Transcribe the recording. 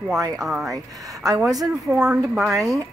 FYI. I was informed by